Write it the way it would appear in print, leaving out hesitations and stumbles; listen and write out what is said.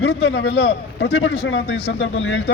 ವಿರುದ್ಧ ನಾವೆಲ್ಲ ಪ್ರತಿಭಟಿಸೋಣ ಅಂತ ಈ ಸಂದರ್ಭದಲ್ಲಿ ಹೇಳ್ತಾ.